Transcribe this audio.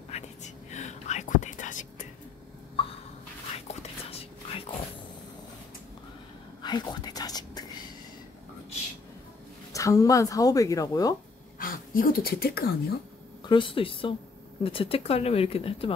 아니지. 아이고 내 자식들. 아이고 내 자식. 아이고. 아이고 내 자식들. 그렇지. 장만 4, 500이라고요? 아, 이것도 재테크 아니야? 그럴 수도 있어. 근데 재테크 하려면 이렇게 해두면.